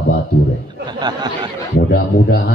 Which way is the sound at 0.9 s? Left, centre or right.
Centre.